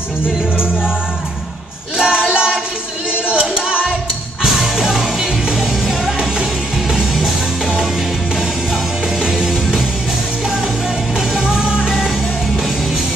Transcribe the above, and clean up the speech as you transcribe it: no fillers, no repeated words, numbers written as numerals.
A little lie, lie, lie, just a little lie. I don't need security. I don't need to come with me. Let's go break the law and make believe.